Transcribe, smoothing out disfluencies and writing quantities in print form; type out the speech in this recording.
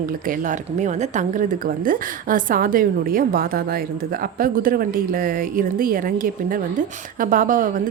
உங்களுக்கு எல்லாருக்குமே வந்து தங்குறதுக்கு வந்து சாதவினுடைய வாதா தான் இருந்தது. அப்போ குதிரை வண்டியில் இருந்து இறங்கிய பின்னர் வந்து பாபாவை வந்து